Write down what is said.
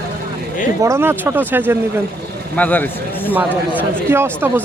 কি বড় না ছোট সাইজের নেবেন? মাঝারি। মাঝারি সাইজ। কি অবস্থা?